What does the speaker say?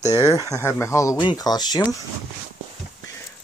There, I had my Halloween costume.